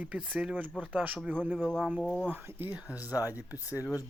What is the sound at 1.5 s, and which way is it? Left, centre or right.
Speech, centre.